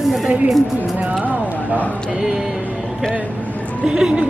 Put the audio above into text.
真的被熨平了，好好玩。看。